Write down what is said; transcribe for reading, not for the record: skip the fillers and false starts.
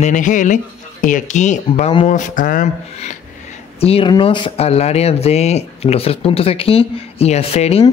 NGL y aquí vamos a irnos al área de los tres puntos aquí y a Setting.